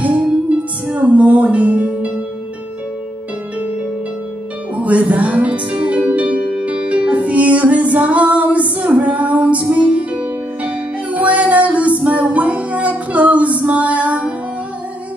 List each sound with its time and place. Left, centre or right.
0.9 s music: right
4.7 s music: right